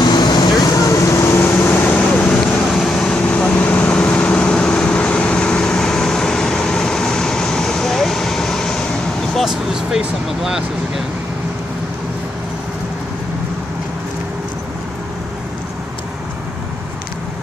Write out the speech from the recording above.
There he goes. Okay. He busted his face on my glasses again.